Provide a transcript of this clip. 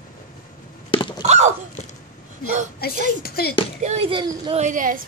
Oh! No, I said you put it there. No, I didn't. No, I didn't.